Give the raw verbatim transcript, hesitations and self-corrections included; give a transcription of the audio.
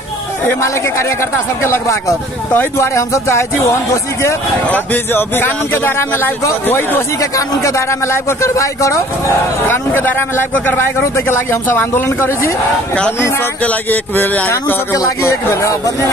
एमाले के कार्यकर्ता सबके लगवा कऽ। तऽ एहि दुआरे हमसब चाहै छी ओहन दोषी के कानून के दायरा में लाबि कऽ, वही दोषी के कानून के दायरा में लाबि कऽ कार्रवाई करो, कानून के दायरा में लाबि कऽ कार्रवाई करो। ताहिके लागि हमसब आंदोलन करै छी। कानून सबके लागि एक भेल, कानून सबके लागि एक भेल। बदली।